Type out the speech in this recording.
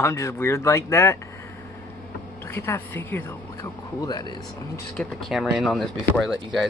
I'm just weird like that. Look at that figure though. Look how cool that is. Let me just get the camera in on this before I let you guys.